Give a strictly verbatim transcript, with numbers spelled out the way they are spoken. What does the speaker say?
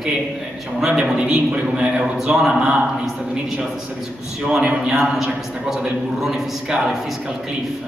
Che eh, diciamo, noi abbiamo dei vincoli come Eurozona, ma negli Stati Uniti c'è la stessa discussione, ogni anno c'è questa cosa del burrone fiscale, fiscal cliff.